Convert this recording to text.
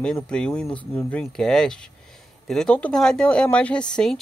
No Play 1 e no Dreamcast. Entendeu? Então o Tomb Raider é mais recente.